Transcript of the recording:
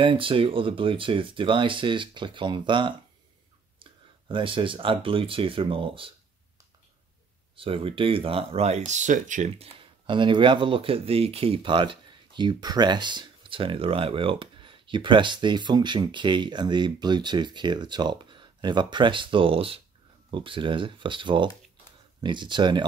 Down to other Bluetooth devices, click on that, and then it says add Bluetooth remotes. So if we do that, right, it's searching, and then if we have a look at the keypad, you press, turn it the right way up, you press the function key and the Bluetooth key at the top. And if I press those, oopsie daisy, first of all, I need to turn it